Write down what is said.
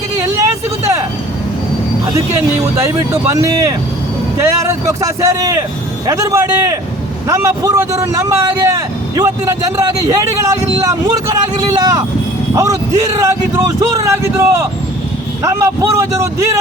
ಎಲ್ಲೇ ಸಿಗುತ್ತೆ. ಅದಕ್ಕೆ ನೀವು ದಯವಿಟ್ಟು ಬನ್ನಿ, KRS ಪಕ್ಷ ಸೇರಿ, ಹೆದರ್ಬೇಡಿ. ನಮ್ಮ ಪೂರ್ವಜರು ನಮ್ಮ ಹಾಗೆ ಇವತ್ತಿನ ಜನರ ಹಾಗೆ ಹೇಡಿಗಳಾಗಿರ್ಲಿಲ್ಲ, ಮೂರ್ಖರಾಗಿರ್ಲಿಲ್ಲ. ಅವರು ಧೀರರಾಗಿದ್ರು, ಶೂರರಾಗಿದ್ರು. ನಮ್ಮ ಪೂರ್ವಜರು ಧೀರ.